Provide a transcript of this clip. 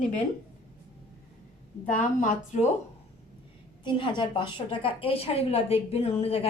নেবেন, দাম মাত্র 3500 টাকা। এই শাড়িগুলো দেখবেন অন্য জায়গায়।